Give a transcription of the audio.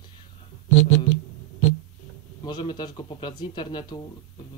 Możemy też go pobrać z internetu.